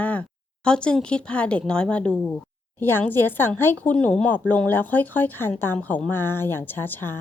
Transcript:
าก เขาจึงคิดพาเด็กน้อยมาดู หยางเจี๋ยสั่งให้คุณหนูหมอบลงแล้วค่อยๆ คลานตามเขามาอย่างช้า